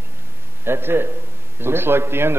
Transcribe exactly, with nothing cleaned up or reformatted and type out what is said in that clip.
That's it, isn't it? Looks like the end.